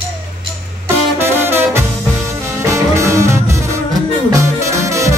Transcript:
(no speech)